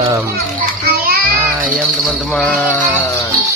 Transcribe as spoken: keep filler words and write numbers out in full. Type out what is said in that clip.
Ayam teman-teman.